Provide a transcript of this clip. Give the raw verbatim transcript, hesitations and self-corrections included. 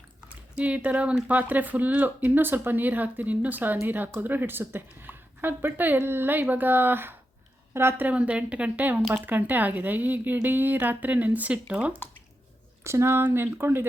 ಈ ಥರ ಒಂದು ಪಾತ್ರೆ ಫುಲ್ಲು ಇನ್ನೂ ಸ್ವಲ್ಪ ನೀರು ಹಾಕ್ತೀನಿ, ಇನ್ನೂ ಸಹ ನೀರು ಹಾಕಿದ್ರು ಹಿಡಿಸುತ್ತೆ. ಹಾಕಿಬಿಟ್ಟು ಎಲ್ಲ ಇವಾಗ ರಾತ್ರಿ ಒಂದು ಎಂಟು ಗಂಟೆ ಒಂಬತ್ತು ಗಂಟೆ ಆಗಿದೆ. ಈಗ ಇಡೀ ರಾತ್ರಿ ನೆನೆಸಿಟ್ಟು ಚೆನ್ನಾಗಿ ನೆನ್ಕೊಂಡಿದೆ.